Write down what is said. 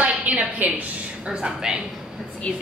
Like in a pinch or something. It's easy.